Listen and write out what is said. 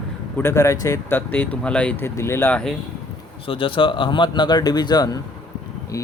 कुठे करायचे आहेत, तर ते तुम्हाला इथे दिलेलं आहे. सो जसं अहमदनगर डिव्हिजन.